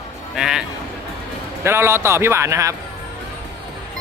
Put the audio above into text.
นะฮะ เดี๋ยวเรารอต่อพี่หวานนะครับ